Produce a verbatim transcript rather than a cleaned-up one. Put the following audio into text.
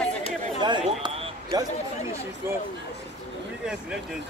Just to finish it off, we as legends.